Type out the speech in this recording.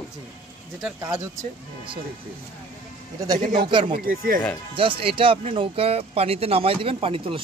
যেটার কাজ হচ্ছে, সরি, এটা দেখেন নৌকার মতো। জাস্ট এটা আপনি নৌকা পানিতে নামাই দিবেন, পানি তোলা।